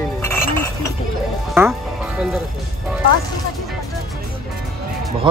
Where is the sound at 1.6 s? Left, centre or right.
Centre.